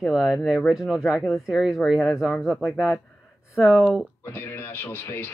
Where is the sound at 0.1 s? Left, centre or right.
Centre.